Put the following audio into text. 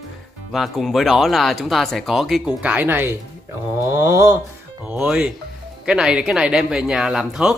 Và cùng với đó là chúng ta sẽ có cái củ cải này. Ôi, cái này đem về nhà làm thớt.